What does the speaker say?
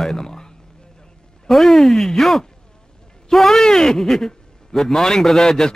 അയ്യോ സ്വാമി. Good morning brother. Just.